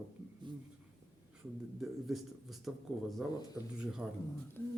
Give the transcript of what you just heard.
Ну, що виставкова зала така дуже гарна.